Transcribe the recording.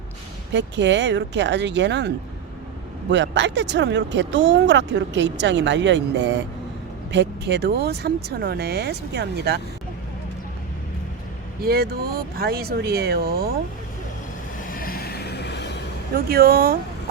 백회 이렇게 아주 얘는 뭐야 빨대처럼 이렇게 동그랗게 이렇게 잎장이 말려 있네. 백회도 3,000원에 소개합니다. 얘도 바이솔이에요. 여기요.